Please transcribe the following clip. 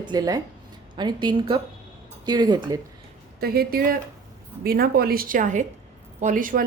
घेतलेला आहे आणि 3 कप तीळ घेतलेत. तर हे तीळ बिना पॉलिशचे आहेत, पॉलिशवाले.